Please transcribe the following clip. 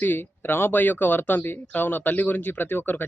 రమాబాయి యొక్క వర్ధంతి. కావున తల్లి గురించి ప్రతి ఒక్కరు.